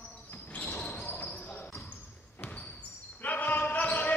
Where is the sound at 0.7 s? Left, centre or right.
Left.